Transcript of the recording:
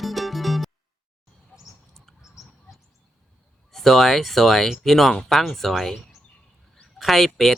สอย สอย พี่น้องฟังสอย ไข่เป็ด